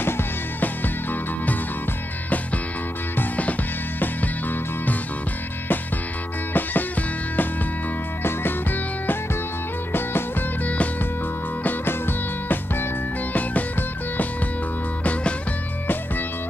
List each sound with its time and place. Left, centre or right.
0.0 s music: left
4.0 s music: left
6.5 s music: left
8.2 s music: left
11.6 s music: left
13.3 s music: left